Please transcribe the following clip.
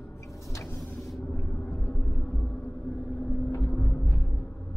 (no speech)